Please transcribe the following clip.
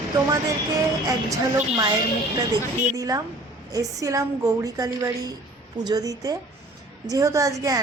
তোমাদেরকে এক ঝলক মায়ের মুখটা দেখিয়ে দিলাম। এসছিলাম গৌরী কালীবাড়ি পুজো দিতে, যেহেতু আজকে।